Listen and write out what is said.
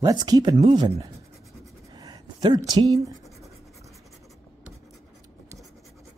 Let's keep it moving. 13.